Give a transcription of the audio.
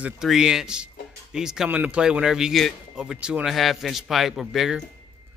Is a 3-inch. These come into play whenever you get over 2.5-inch pipe or bigger.